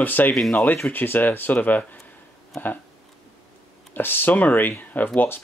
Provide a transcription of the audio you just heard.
Of Saving Knowledge, which is a sort of a summary of what's